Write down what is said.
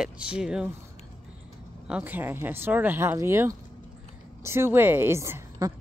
Get you. Okay, I sort of have you two ways.